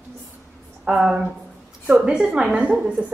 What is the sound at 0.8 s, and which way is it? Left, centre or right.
A woman's voice, centre.